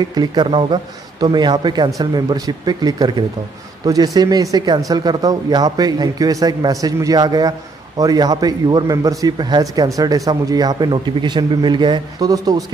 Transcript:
Click करना होगा। तो मैं यहाँ पे कैंसिल मेंबरशिप पे क्लिक करके लेता हूँ। तो जैसे ही मैं इसे कैंसिल करता हूँ, यहाँ पे thank you ऐसा एक मैसेज मुझे आ गया और यहाँ पे your membership has cancelled ऐसा मुझे यहाँ पे नोटिफिकेशन भी मिल गया है। तो दोस्तों उसके